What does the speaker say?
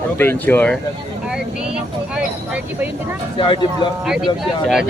Adventure. RD, RD ba yun din? Si RD Vlog. RD Vlog. Si RD.